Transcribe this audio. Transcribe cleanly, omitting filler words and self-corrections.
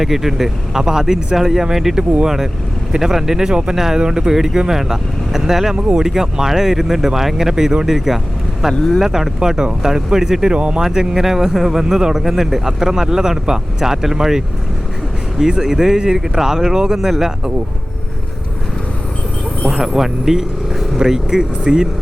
ആക്കിയിട്ടുണ്ട്. അപ്പോൾ അത് ഇൻസ്റ്റാൾ ചെയ്യാൻ വേണ്ടിയിട്ട് പോവാണ്. പിന്നെ ഫ്രണ്ടിന്റെ ഷോപ്പ് തന്നെ ആയതുകൊണ്ട് പേടിക്കുകയും വേണ്ട. എന്തായാലും നമുക്ക് ഓടിക്കാം. മഴ വരുന്നുണ്ട്, മഴ ഇങ്ങനെ പെയ്തുകൊണ്ടിരിക്കുക. നല്ല തണുപ്പാട്ടോ. തണുപ്പടിച്ചിട്ട് രോമാഞ്ചം ഇങ്ങനെ വന്ന് തുടങ്ങുന്നുണ്ട്. അത്ര നല്ല തണുപ്പാ, ചാറ്റൽ മഴയും. ഇത് ശരിക്കും ട്രാവൽ വ്ളോഗൊന്നുമല്ല. ഓ വണ്ടി ബ്രേക്ക് സീൻ.